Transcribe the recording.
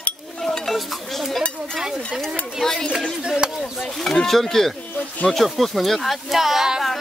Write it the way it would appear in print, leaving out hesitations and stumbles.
Девчонки, ну что, вкусно, нет? Да.